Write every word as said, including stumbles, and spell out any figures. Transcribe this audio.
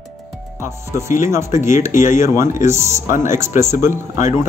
The feeling after GATE A I R one is unexpressible. I don't